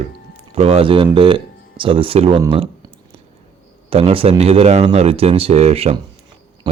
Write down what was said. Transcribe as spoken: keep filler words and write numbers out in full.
പ്രവാചകന്റെ സദസ്സിൽ വന്ന് തങ്ങൾ സന്നിഹിതരാണെന്ന് അറിയിച്ചതിന് ശേഷം.